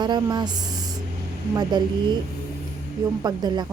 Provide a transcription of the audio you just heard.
Para mas madali yung pagdala ko.